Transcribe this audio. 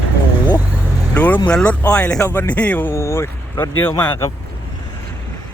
โอ้โห ดูแล้วเหมือนรถอ้อยเลยครับวันนี้โอ้ยรถเยอะมากครับ